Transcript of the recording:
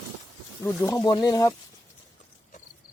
หลุดอยู่ข้างบนนี่นะครับ